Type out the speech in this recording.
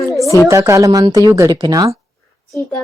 శీతాకాలమంతయు గడిపిన.